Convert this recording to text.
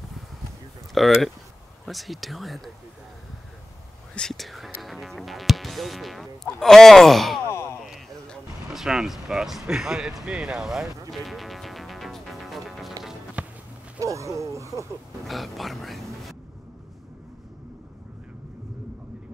All right. What's he doing? What is he doing? Oh! This round is bust. All right, it's me now, right? Oh. Bottom right.